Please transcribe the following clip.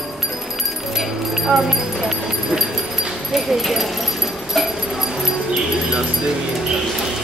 Oh, mi dispiace. Io sei.